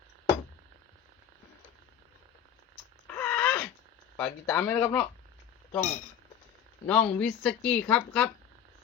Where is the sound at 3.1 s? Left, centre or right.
Centre.